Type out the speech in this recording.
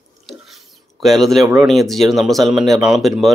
കേരളത്തിൽ എവിടെ വേണമെങ്കിൽ എത്തിച്ചേരും. നമ്മുടെ സ്ഥലം തന്നെ എറണാകുളം പെരുമ്പാവൂർ.